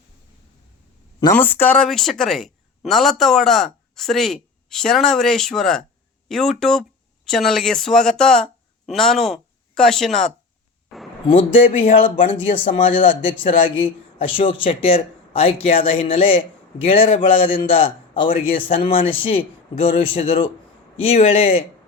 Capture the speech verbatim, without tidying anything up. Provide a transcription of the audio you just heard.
ನಮಸ್ಕಾರ ವೀಕ್ಷಕರೇ, ನಾಲತವಾಡ ಶ್ರೀ ಶರಣವೀರೇಶ್ವರ ಯೂಟ್ಯೂಬ್ ಚಾನಲ್ಗೆ ಸ್ವಾಗತ. ನಾನು ಕಾಶಿನಾಥ್. ಮುದ್ದೇಬಿಹಾಳ ಬಣಜಿಗ ಸಮಾಜದ ಅಧ್ಯಕ್ಷರಾಗಿ ಅಶೋಕ್ ಶೆಟ್ಟರ್ ಆಯ್ಕೆಯಾದ ಹಿನ್ನೆಲೆ ಗೆಳೆಯರ ಬಳಗದಿಂದ ಅವರಿಗೆ ಸನ್ಮಾನಿಸಿ ಗೌರವಿಸಿದರು. ಈ ವೇಳೆ.